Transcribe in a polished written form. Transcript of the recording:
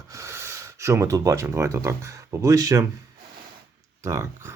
Що ми тут бачимо? Давайте так поближче. Так.